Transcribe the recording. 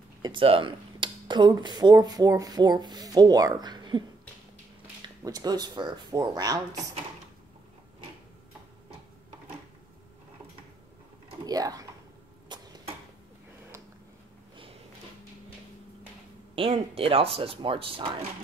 It's code 4444, which goes for 4 rounds. Yeah. And it also has March time.